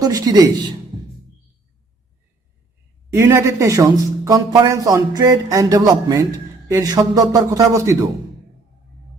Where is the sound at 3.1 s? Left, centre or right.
Centre.